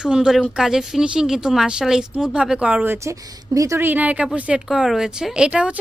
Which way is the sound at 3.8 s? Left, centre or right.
Right.